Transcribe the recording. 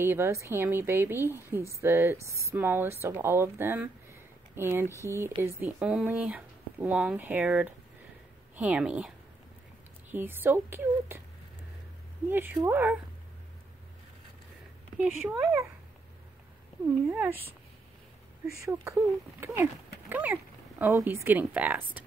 Ava's Hammie baby. He's the smallest of all of them, and he is the only long-haired Hammie. He's so cute. Yes, you are. Yes, you are. Yes. You're so cool. Come here. Come here. Oh, he's getting fast.